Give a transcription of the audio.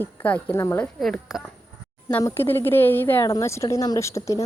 തിക്കാക്കി നമ്മൾ എടുക്കുക. നമുക്കിതിൽ ഗ്രേവി വേണമെന്ന് വെച്ചിട്ടുണ്ടെങ്കിൽ നമ്മുടെ ഇഷ്ടത്തിന്.